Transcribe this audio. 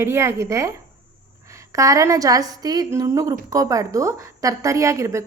ರೆಡಿಯಾಗಿದೆ. ಖಾರನ ಜಾಸ್ತಿ ನುಣ್ಣಗೆ ರುಬ್ಕೋಬಾರ್ದು, ತರ್ತರಿಯಾಗಿರಬೇಕು.